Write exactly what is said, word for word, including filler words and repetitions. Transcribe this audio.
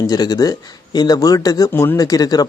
அமைஞ்சிருக்குது. இந்த வீட்டுக்கு முன்னுக்கு இருக்கிற.